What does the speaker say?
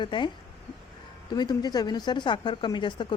आहे. तुम्ही तुमच्या चवीनुसार साखर कमी जास्त करू.